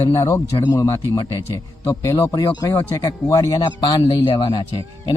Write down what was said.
રોગ જડમૂળમાંથી મટે છે. તો પહેલો પ્રયોગ કયો છે કે કુવાડિયાના પાન લઈ લેવાના છે. એને.